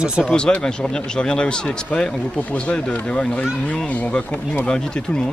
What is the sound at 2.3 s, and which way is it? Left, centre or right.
Speech, left.